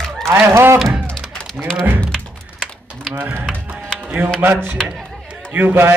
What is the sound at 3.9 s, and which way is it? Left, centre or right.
Music, centre.